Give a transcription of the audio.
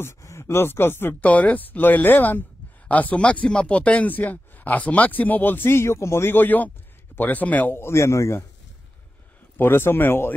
Los constructores lo elevan a su máxima potencia, a su máximo bolsillo, como digo yo. Por eso me odian, oiga. Por eso me odian.